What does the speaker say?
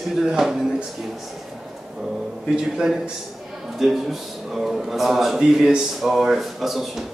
Who do they have in the next games? Who do you play next? Devious or Ascension. Devious or Ascension.